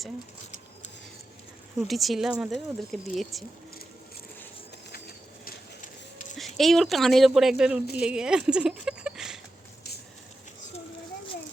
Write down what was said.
রুটি ছিল আমাদের, ওদেরকে দিয়েছি। এই ওর কানের ওপরে একটা রুটি লেগে আছে।